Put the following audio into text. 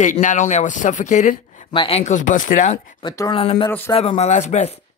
Not only I was suffocated, my ankles busted out, but thrown on a metal slab on my last breath.